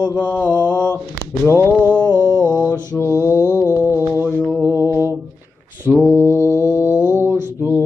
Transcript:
Varošuju suštu.